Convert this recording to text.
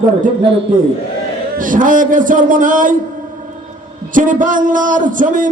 ঠিক না ব্যক্তি? শায়েখে চরমোনাই, যিনি বাংলার জমিন।